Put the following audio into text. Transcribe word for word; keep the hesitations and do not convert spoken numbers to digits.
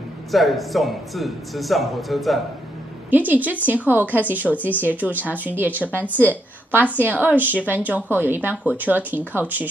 再送至池上火车站。员警知情后，开启手机协助查询列车班次，发现二十分钟后有一班火车停靠池。